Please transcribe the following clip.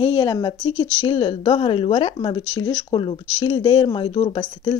هي لما بتيجي تشيل الظهر الورق ما بتشيليش كله، بتشيل داير ما يدور بس، تلت.